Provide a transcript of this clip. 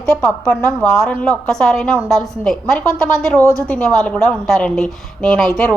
అయితే పప్పన్నం వారంలో ఒక్కసారైనా ఉండాల్సిందే. మరి కొంతమంది రోజు తినేవాళ్ళు కూడా ఉంటారండి. నేనైతే.